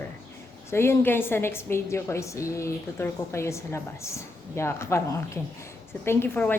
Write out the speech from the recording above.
So yun guys, sa next video ko is itutour ko kayo sa labas. Yak, parang akin. So thank you for watching.